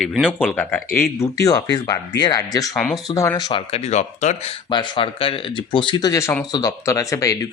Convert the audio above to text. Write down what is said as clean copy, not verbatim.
Revenue Kolkata. এই দুটি office বাদ দিয়ে রাজ্যের সমস্ত ধরনের সরকারি দপ্তর বা সরকার যে প্রসূত যে সমস্ত দপ্তর আছে বা।